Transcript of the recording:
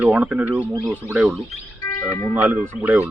ഓണത്തിനൊരു 3 ദിവസം കൂടെ ഉള്ളൂ, 3-4 ദിവസം കൂടെ ഉള്ളൂ.